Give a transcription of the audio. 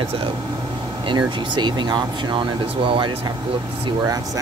Has a energy saving option on it as well. I just have to look to see where that's